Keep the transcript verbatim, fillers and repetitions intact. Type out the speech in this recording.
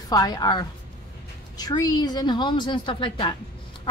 Our trees and homes and stuff like that.